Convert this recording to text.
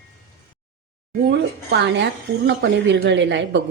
गूळ पाण्यात पूर्णपणे विरघळलेला आहे, बघू.